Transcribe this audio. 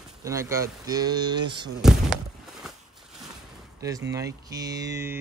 Then I got this. This Nike.